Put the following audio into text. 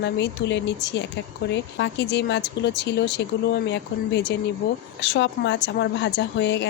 আমি তুলে নিচ্ছি এক এক করে। বাকি যে মাছগুলো ছিল সেগুলো আমি এখন ভেজে নিব। সব মাছ আমার ভাজা হয়ে গেছে।